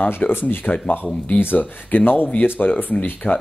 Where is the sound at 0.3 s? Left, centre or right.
Left.